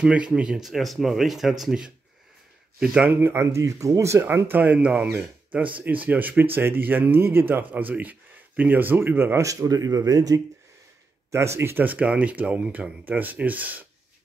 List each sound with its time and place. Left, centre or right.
0.0 s speech: centre
0.7 s speech: centre
3.2 s speech: right
4.5 s speech: right
9.4 s speech: right
11.3 s speech: right
11.8 s speech: right